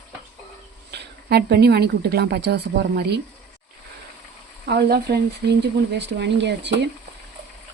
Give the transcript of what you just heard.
Add பண்ணி வணக்கி விட்டுக்கலாம், பச்சை வாசம் போகிற மாதிரி. அவ்வளோதான் ஃப்ரெண்ட்ஸ், இஞ்சி பூண்டு பேஸ்ட்டு வணங்கியாச்சு.